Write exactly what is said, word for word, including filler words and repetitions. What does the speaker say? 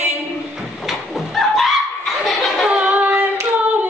Five golden.